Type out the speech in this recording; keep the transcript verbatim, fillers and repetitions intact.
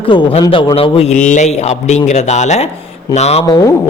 உகந்த உணவு இல்லை அப்படிங்கிறதால நாமும்.